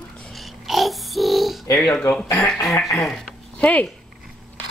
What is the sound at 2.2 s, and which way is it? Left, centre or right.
Speech, left.